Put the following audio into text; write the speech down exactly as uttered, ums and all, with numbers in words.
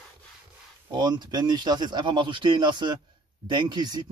Und wenn ich das jetzt einfach mal so stehen lasse, denke ich, sieht